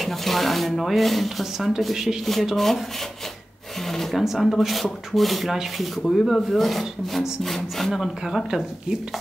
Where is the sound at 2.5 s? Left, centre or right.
Centre.